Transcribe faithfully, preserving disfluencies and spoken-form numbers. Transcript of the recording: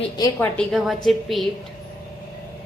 एक वाटी गव्हाचे पीठ.